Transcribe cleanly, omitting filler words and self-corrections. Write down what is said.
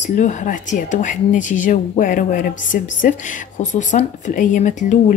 راه تيعطي واحد النتيجة واعرة واعرة بزاف بزاف، خصوصا في الايامات الأولى.